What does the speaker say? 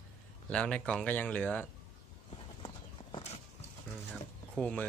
แล้วในกล่องก็ยังเหลือ ครับคู่มือ